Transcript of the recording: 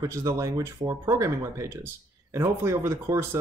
which is the language for programming web pages. And hopefully over the course